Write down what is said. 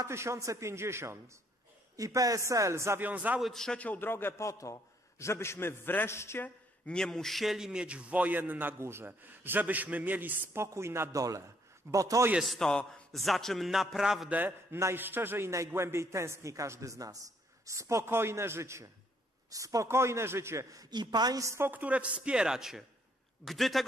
2050 i PSL zawiązały trzecią drogę po to, żebyśmy wreszcie nie musieli mieć wojen na górze, żebyśmy mieli spokój na dole, bo to jest to, za czym naprawdę najszczerzej i najgłębiej tęskni każdy z nas. Spokojne życie. Spokojne życie i państwo, które wspiera cię, gdy tego